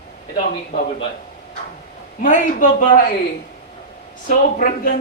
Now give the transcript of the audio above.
Ito ang bubble bath. May babae, sobrang ganda.